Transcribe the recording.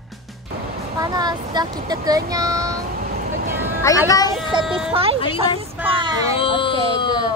Panas dah, kita kenyang. Kenyang. Are you guys satisfied? Are you guys satisfied? Okay, good.